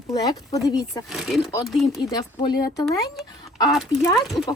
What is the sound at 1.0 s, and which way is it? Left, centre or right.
Speech, centre.